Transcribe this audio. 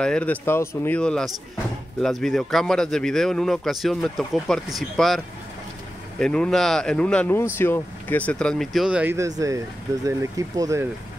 Traer de Estados Unidos las videocámaras de video. En una ocasión me tocó participar en un anuncio que se transmitió de ahí desde el equipo del